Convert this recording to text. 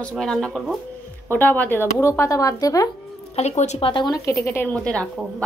সময় রান্না করবো, ওটাও বাদ দিয়ে দাও। বুড়ো পাতা বাদ দেবে, খালি কচি পাতাগুলো কেটে কেটে এর মধ্যে রাখো।